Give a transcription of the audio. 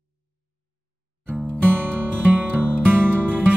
(no speech)